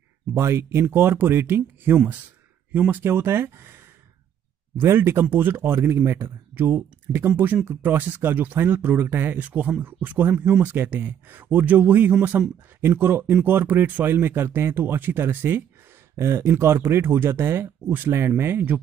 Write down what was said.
By incorporating humus. Humus क्या होता है? Well decomposed organic matter, जो डिकम्पोजिशन प्रोसेस का जो फाइनल प्रोडक्ट है उसको हम ह्यूमस कहते हैं। और जो वही ह्यूमस हम इनकॉर्पोरेट सॉइल में करते हैं तो अच्छी तरह से इनकॉर्पोरेट हो जाता है उस लैंड में जो।